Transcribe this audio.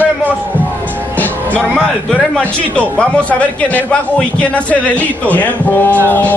Vemos. Normal, tú eres machito. Vamos a ver quién es vago y quién hace delitos. Tiempo.